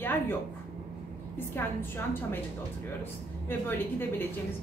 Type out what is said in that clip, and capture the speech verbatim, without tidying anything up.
Yer yok. Biz kendimiz şu an Çameli'de oturuyoruz ve böyle gidebileceğimiz